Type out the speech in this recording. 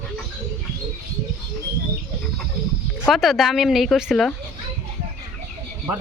কত দাম এমনি করছিল?